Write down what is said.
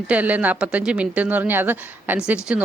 അല്ലെ 45 മിനിറ്റ് എന്ന് പറഞ്ഞാൽ അത് അനുസരിച്ച്.